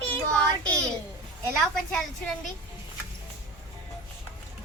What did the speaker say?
Bottle. ఎలా open చేయాలో చూడండి.